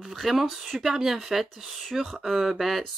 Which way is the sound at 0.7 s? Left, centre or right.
Centre.